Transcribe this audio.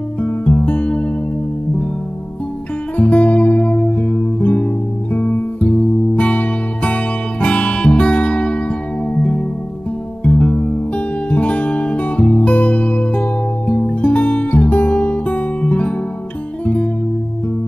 (no speech)